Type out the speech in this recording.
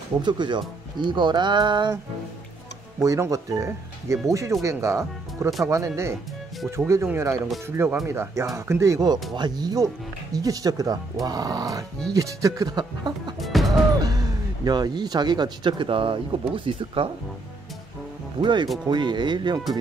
엄청 크죠? 이거랑 뭐 이런 것들, 이게 모시조개인가 그렇다고 하는데 뭐 조개 종류랑 이런 거 주려고 합니다. 야, 근데 이거, 와, 이게 진짜 크다. 와, 이게 진짜 크다. 야, 이 자개가 진짜 크다. 이거 먹을 수 있을까? 뭐야, 이거 거의 에일리언급.